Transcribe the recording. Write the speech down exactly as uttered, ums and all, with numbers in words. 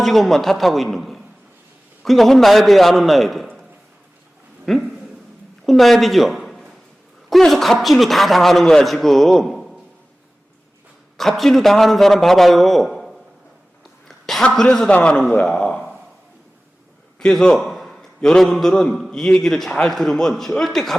직원만 탓하고 있는 거예요. 그러니까 혼나야 돼요, 안 혼나야 돼요? 응? 혼나야 되죠? 그래서 갑질로 다 당하는 거야, 지금. 갑질로 당하는 사람 봐봐요. 다 그래서 당하는 거야. 그래서 여러분들은 이 얘기를 잘 들으면 절대 갑